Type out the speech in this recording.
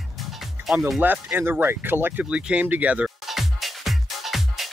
On the left and the right collectively came together.